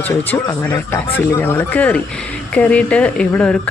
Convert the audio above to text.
ചോദിച്ചു. അങ്ങനെ ടാക്സിയിൽ ഞങ്ങൾ കയറിയിട്ട് ഇവിടെ ഒരു